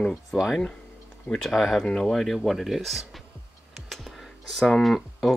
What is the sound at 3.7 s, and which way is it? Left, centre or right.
Computer keyboard, centre.